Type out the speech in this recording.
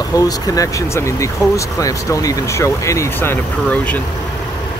Hose connections, I mean, the hose clamps don't even show any sign of corrosion.